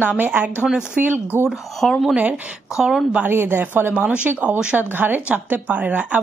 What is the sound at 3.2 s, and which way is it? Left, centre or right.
Speech, right.